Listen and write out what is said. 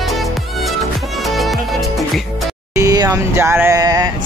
हम जा रहे हैं।